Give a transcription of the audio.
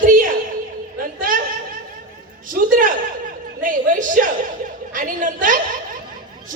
क्षत्रिय, नंतर शूद्र, नाही, वैश्य आणि नंतर.